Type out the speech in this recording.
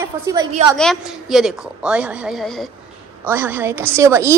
फसी भाई भी आ गए हैं, ये देखो, ओए हाय हाय हाय हाय, ओए हाय हाय, कैसे हो भाई?